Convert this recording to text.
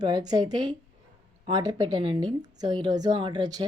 Products అయితే order పెట్టానండి. So ఈరోజు ఆర్డర్ వచ్చాయి.